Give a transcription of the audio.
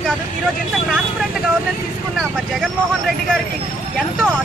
కాదు. ఈరోజు ఇంత ట్రాన్స్పరెంట్ గవర్నెన్స్ తీసుకున్న మా జగన్మోహన్ రెడ్డి గారికి ఎంతో.